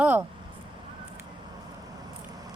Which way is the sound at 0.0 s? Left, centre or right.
Centre.